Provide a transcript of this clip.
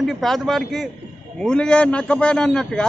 పేదవాడికి మూలిగే నక్కపోయిన అన్నట్టుగా.